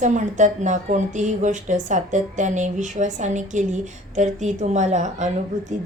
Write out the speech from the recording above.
असं म्हणतात ना, कोणतीही गोष्ट सातत्याने विश्वासाने केली तर ती तुम्हाला अनुभूती.